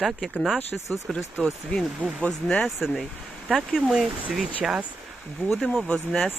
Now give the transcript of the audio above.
Так як наш Ісус Христос, Він був вознесений, так і ми в свій час будемо вознесені.